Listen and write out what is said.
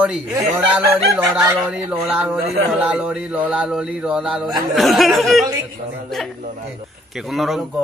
Lora lori, lora lori, lora lori, lora lori, lora lori, lora lori. Kekonoro.